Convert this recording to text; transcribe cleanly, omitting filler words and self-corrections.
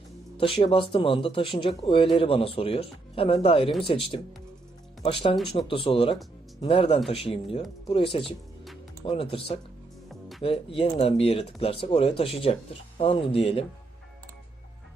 Taşıya bastığım anda taşınacak öğeleri bana soruyor. Hemen dairemi seçtim. Başlangıç noktası olarak nereden taşıyayım diyor. Burayı seçip oynatırsak ve yeniden bir yere tıklarsak oraya taşıyacaktır. Undo diyelim.